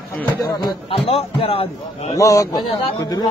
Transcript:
الله جرى. الله أكبر.